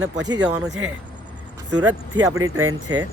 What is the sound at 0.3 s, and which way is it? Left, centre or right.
Speech, centre.